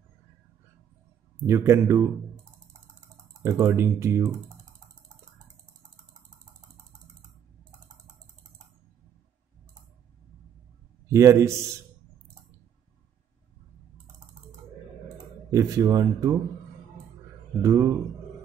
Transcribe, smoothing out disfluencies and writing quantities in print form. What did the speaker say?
You can do according to you. Here is, if you want to do.